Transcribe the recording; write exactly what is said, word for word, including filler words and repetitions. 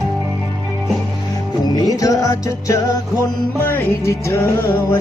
พรุ่งนี้เธออาจจะเจอคนใหม่ที่เธอว่า